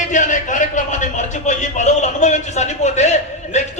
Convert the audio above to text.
అనే కార్యక్రమాన్ని మర్చిపోయి పదవులు అనుభవించి చనిపోతే నెక్స్ట్.